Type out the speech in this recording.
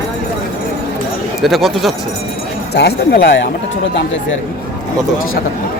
এটা কত যাচ্ছে? চাষ তো মেলায়, আমারটা ছোট দাম চাইছে আর কি। কত? 77।